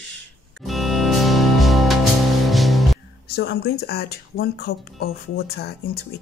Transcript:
So I'm going to add 1 cup of water into a